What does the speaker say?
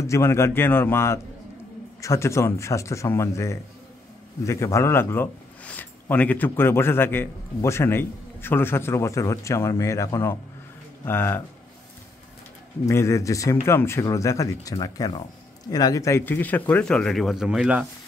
বুদ্ধিমান গার্জিয়ান, ওর মা সচেতন স্বাস্থ্য সম্বন্ধে, দেখে ভালো লাগলো। অনেকে চুপ করে বসে থাকে, বসে নেই। 16-17 বছর হচ্ছে আমার মেয়ের, এখনও মেয়েদের যে সিমটম সেগুলো দেখা দিচ্ছে না কেন? এর আগে তাই চিকিৎসা করেছে অলরেডি ভদ্রমহিলা।